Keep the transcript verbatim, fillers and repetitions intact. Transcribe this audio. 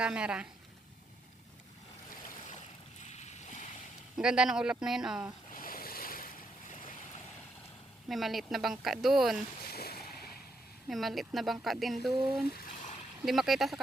Camera. Ang ganda ng ulap na yun, oh. May maliit na bangka doon. May maliit na bangka din doon. Hindi makita sa